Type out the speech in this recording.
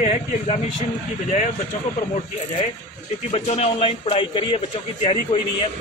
है कि एग्जामिनेशन की बजाय बच्चों को प्रमोट किया जाए, क्योंकि बच्चों ने ऑनलाइन पढ़ाई करी है, बच्चों की तैयारी कोई नहीं है।